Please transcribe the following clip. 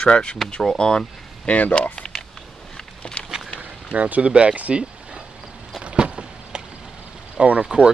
Traction control on and off. Now to the back seat. Oh, and of course,